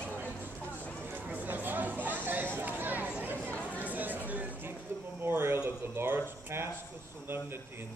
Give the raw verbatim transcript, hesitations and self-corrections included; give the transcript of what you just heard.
Keep the memorial of the Lord's Paschal Solemnity in